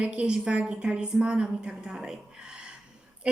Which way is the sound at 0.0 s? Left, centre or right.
Centre.